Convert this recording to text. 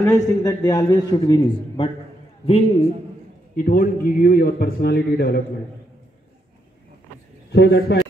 Always think that they always should win, but win, it won't give you your personality development. So that's why.